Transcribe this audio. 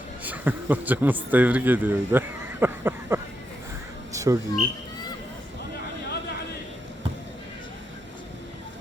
Hocamız tebrik ediyor bir de. Çok iyi.